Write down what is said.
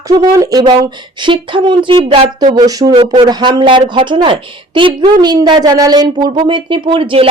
আক্রমণ এবং শিক্ষামন্ত্রী ব্রাত্য বসুর ওপর হামলার ঘটনায় তীব্র নিন্দা জানালেন পূর্ব মেদিনীপুর জেলা।